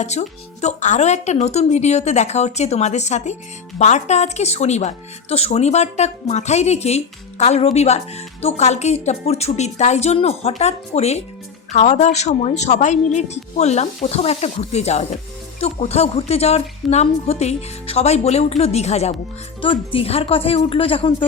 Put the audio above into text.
আছো। তো আরও একটা নতুন ভিডিওতে দেখা হচ্ছে তোমাদের সাথে। বারটা আজকে শনিবার, তো শনিবারটা মাথায় রেখেই কাল রবিবার, তো কালকে টাপ্পুর ছুটি, তাই জন্য হঠাৎ করে খাওয়া দাওয়ার সময় সবাই মিলে ঠিক করলাম কোথাও একটা ঘুরতে যাওয়া যাক। তো কোথাও ঘুরতে যাওয়ার নাম হতেই সবাই বলে উঠলো দীঘা যাব। তো দীঘার কথাই উঠলো যখন, তো।